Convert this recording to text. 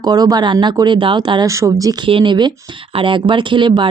করো বা রান্না করে দাও, তারা সবজি খেয়ে নেবে। আর একবার খেলে।